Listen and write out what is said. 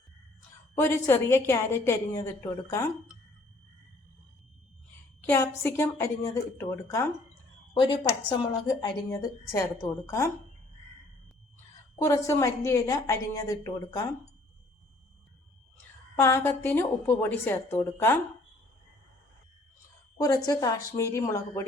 ഒരു ചെറിയ ക്യാരറ്റ് അരിഞ്ഞത് ഇട്ട് കൊടുക്കാം. ക്യാപ്സിക്കം അരിഞ്ഞത് ഇട്ട് കൊടുക്കാം. ഒരു പച്ചമുളക് അരിഞ്ഞത് ചേർത്ത് കൊടുക്കാം. കുറച്ച് മല്ലിയില അരിഞ്ഞത് ഇട്ട് കൊടുക്കാം. പാകത്തിന് ഉപ്പുപൊടി ചേർത്ത് കൊടുക്കാം. കുറച്ച് കാശ്മീരി മുളക് പൊടി.